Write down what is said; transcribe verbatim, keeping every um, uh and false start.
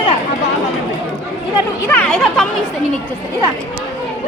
ఇదా నువ్వు ఇదా ఇదా తమ్ము ఇస్తా, నేను ఇచ్చేస్తా. ఇదా.